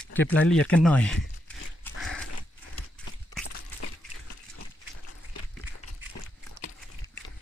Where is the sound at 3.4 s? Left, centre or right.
Left.